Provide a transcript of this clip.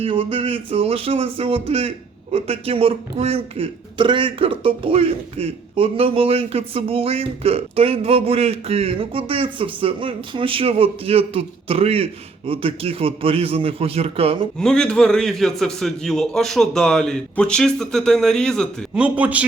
О, дивіться, лишилося от дві отакі морквинки, три картоплинки, одна маленька цибулинка та й два буряки. Ну куди це все? Ну ще от є тут три отаких от порізаних огірка. Ну відварив я це все діло, а що далі? Почистити та й нарізати? Ну.